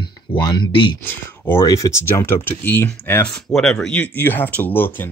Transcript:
1D, or if it's jumped up to E, F, whatever. You have to look and